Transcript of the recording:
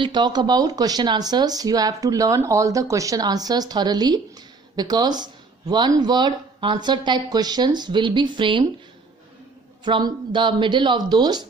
We'll talk about question answers. You have to learn all the question answers thoroughly because one word answer type questions will be framed from the middle of those.